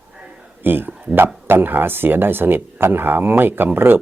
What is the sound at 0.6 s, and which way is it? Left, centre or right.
Speech, right.